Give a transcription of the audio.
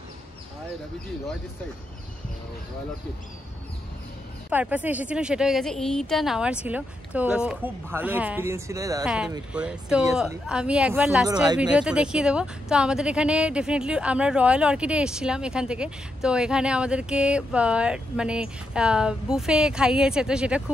Hi Ravi ji, Roy this side, Royal Orchid. পারপাসে এসেছিলাম সেটা হয়ে গেছে, এইটা নেওয়ার ছিল তো। খুব ভালো এক্সপেরিয়েন্স ছিল দাদার সাথে মিট করে। তো আমি একবার লাস্টের ভিডিওতে দেখিয়ে দেবো। তো আমাদের এখানে ডেফিনেটলি আমরা রয়্যাল অর্কিডে এসেছিলাম এখান থেকে, তো এখানে আমাদেরকে মানে বুফে খাইয়েছে, তো সেটা খুব।